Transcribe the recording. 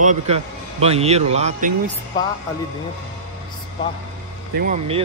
Aeróbica, banheiro lá, tem um spa ali dentro. Spa. Tem uma mesa.